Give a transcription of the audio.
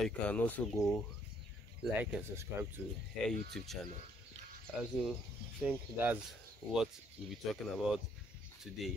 You can also go like and subscribe to her YouTube channel. Also, I think that's what we'll be talking about today.